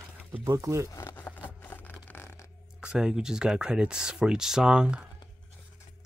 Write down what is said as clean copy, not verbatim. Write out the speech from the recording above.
The booklet. Looks like we just got credits for each song.